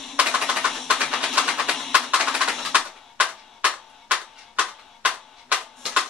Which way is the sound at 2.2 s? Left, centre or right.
Centre.